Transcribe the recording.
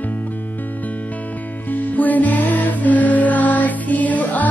Whenever I feel